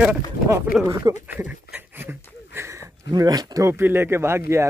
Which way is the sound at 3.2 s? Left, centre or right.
Right.